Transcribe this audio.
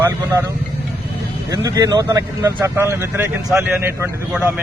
పాల్గొన్నారు. ఎందుకు ఈ నూతన క్రిమినల్ చట్టాలను వ్యతిరేకించాలి అనేటువంటిది కూడా.